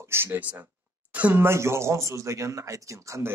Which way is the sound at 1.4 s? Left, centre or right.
Right.